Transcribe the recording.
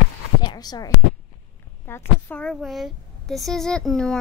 There, sorry. That's it far away. This is it normal.